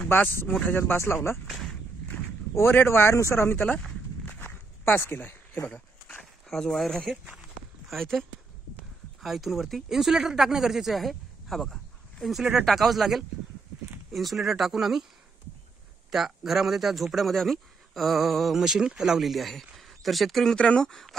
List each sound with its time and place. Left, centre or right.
0.1 s speech: left
1.5 s a sound: centre
2.7 s speech: left
4.4 s a sound: left
6.5 s speech: centre
7.9 s speech: centre
16.1 s speech: centre
20.5 s speech: left
20.9 s speech: centre